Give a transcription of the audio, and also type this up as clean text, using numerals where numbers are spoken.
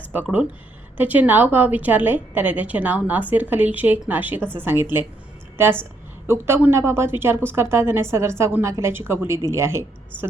पकडून त्याचे नाव गाव विचारले. त्याने त्याचे नाव नासिर खलील शेख, नाशिक असे सांगितले. त्यास उक्त गुन्ह्याबाबत विचारपूस करता त्याने सदरचा गुन्हा केल्याची कबुली दिली आहे.